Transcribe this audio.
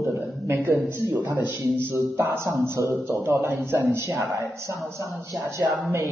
的人，每个人自有他的心思，搭上车走到那一站下来，上上下下每。